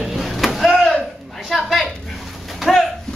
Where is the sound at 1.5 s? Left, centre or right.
Centre.